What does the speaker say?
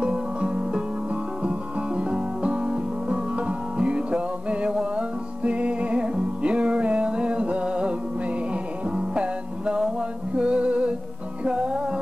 You told me once, dear, you really love me, and no one could come.